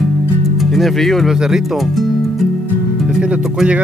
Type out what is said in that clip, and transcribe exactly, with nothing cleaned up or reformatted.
Tiene frío el becerrito. Es que le tocó llegar.